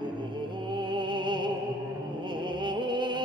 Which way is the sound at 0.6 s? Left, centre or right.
Centre.